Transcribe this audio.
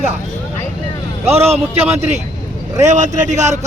గౌరవ ముఖ్యమంత్రి రేవంత్ రెడ్డి గారు.